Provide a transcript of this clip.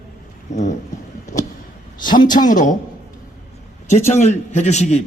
삼창으로 제창을 해주시기.